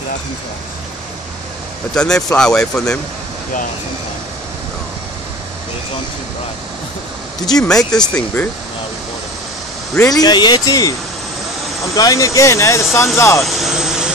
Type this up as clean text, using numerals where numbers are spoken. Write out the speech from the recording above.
It happens to us. But don't they fly away from them? Yeah, sometimes. But it's on too bright. Did you make this thing, bro? No, we bought it. Really? Okay, Yeti! I'm going again, eh? The sun's out.